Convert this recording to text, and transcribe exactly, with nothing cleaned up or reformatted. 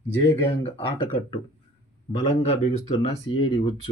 జే gang ఆటకట్టు బలంగా బిగుస్తున్న CID ఉచ్చు.